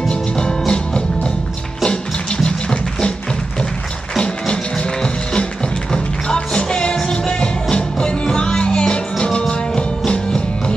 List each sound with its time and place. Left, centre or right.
0.1 s music: left
4.2 s music: left